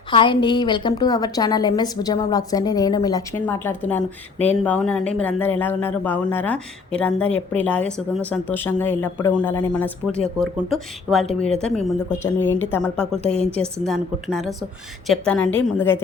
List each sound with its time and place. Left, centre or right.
0.1 s a woman's voice: centre
13.2 s a woman's voice: left
13.8 s a woman's voice: centre